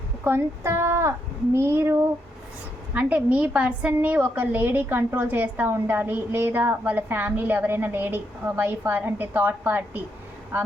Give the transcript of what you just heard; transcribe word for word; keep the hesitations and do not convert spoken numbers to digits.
కొంత మీరు అంటే మీ పర్సన్ని ఒక లేడీ కంట్రోల్ చేస్తూ ఉండాలి, లేదా వాళ్ళ ఫ్యామిలీలో ఎవరైనా lady, wife are అంటే థర్డ్ పార్టీ.